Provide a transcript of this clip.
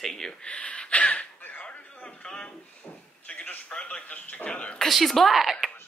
Continue. How did you have time to get a spread like this together? Because she's black.